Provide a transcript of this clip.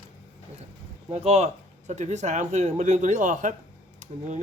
นะครับแล้วก็ step ที่ 3 คือมาดึงตัวนี้ออกครับดึงตัว